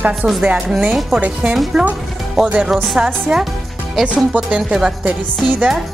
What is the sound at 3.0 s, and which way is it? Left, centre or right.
Speech, centre.